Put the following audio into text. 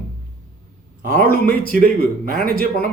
ஆளுமை சிதைவு, மேனேஜே பண்ண.